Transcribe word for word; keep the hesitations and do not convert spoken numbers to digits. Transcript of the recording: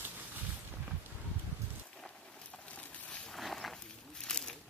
Okay, okay, you need to finish.